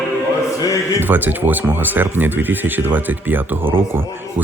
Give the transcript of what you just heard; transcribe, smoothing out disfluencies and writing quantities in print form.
28 серпня 2025 року у